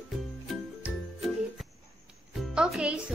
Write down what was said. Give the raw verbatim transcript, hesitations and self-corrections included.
Okay, so